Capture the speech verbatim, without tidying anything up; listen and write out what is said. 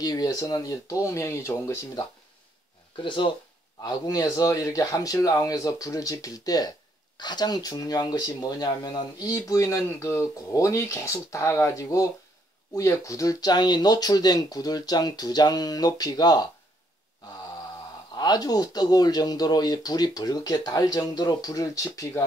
위해서는 이 도움형이 좋은 것입니다. 그래서 아궁에서 이렇게 함실아궁에서 불을 지필 때 가장 중요한 것이 뭐냐면은 이 부위는 그 고온이 계속 닿아가지고 위에 구들장이 노출된 구들장 두 장 높이가 아주 뜨거울 정도로 이 불이 벌겋게 달 정도로 불을 지피가.